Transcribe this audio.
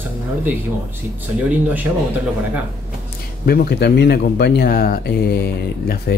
Norte y dijimos, si salió lindo allá, vamos a traerlo para acá. Vemos que también acompaña la Federación.